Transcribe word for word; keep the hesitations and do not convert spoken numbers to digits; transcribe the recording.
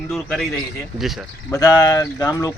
દૂર કરી રહી છે. જી સર. બધા ગામ લોકો.